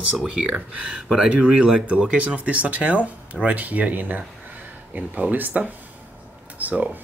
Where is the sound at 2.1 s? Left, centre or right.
Right.